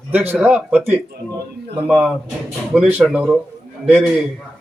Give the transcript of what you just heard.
ಅಧ್ಯಕ್ಷರ ಪತಿ ನಮ್ಮ ಮುನೀಶ್ ಅಣ್ಣವರು ಡೈರಿ.